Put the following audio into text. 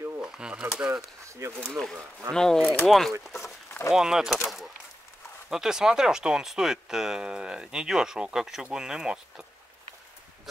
А когда снегу много, ну он этот. Ну ты смотрел, что он стоит недешево, как чугунный мост.